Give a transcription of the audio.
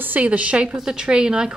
See the shape of the tree, and I